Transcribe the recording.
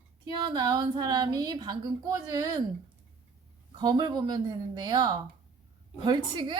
튀어나온 사람이 방금 꽂은 검을 보면 되는데요. 벌칙은?